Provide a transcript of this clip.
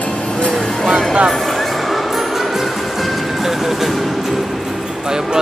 Mantap. Kayak bola.